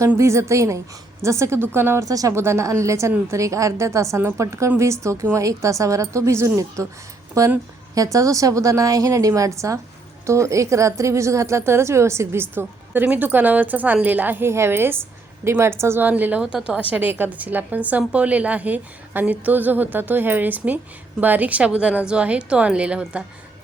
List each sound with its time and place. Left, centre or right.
0.2 s a woman's voice: right
2.0 s a woman's voice: right
2.3 s a woman's voice: right
16.4 s a woman's voice: centre